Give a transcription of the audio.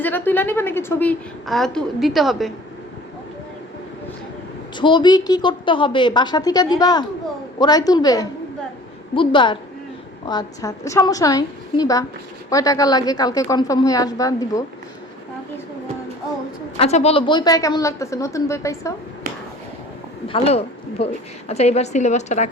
নিজেরা তুলে নিবে নাকি ছবি দিতে হবে? ছবি কি করতে হবে? বাসা থেকে দিবা? ওরাই তুলবে? বুধবার। ও আচ্ছা, সমস্যা নাই, নিবা। কয় টাকা লাগে কালকে কনফার্ম হয়ে আসবা, দিব। আচ্ছা বলো, বই পায় কেমন লাগতেছে? নতুন বই পাইছো? ভালো বই। আচ্ছা, এবার সিলেবাসটা রাখ।